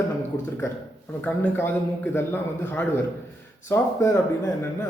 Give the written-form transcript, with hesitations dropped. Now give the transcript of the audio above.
நமக்கு கொடுத்துருக்காரு. நம்ம கண்ணு, காது, மூக்கு இதெல்லாம் வந்து ஹார்ட்வேர். சாஃப்ட்வேர் அப்படின்னா என்னென்னா,